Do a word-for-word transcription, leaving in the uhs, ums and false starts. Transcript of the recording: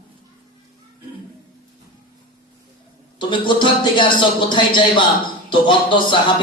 তুমি কোথা থেকে আসছো, কোথায় যাইবা? তো অন্ধ সাহাবী।